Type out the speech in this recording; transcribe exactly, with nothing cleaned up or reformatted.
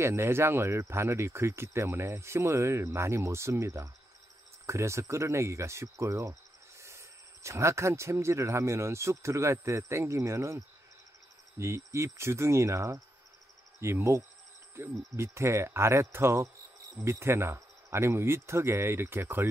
내장을 바늘이 긁기 때문에 힘을 많이 못 씁니다. 그래서 끌어내기가 쉽고요. 정확한 챔질을 하면은 쑥 들어갈 때 당기면은 이 입 주둥이나 이 목 밑에 아래턱 밑에나 아니면 위턱에 이렇게 걸.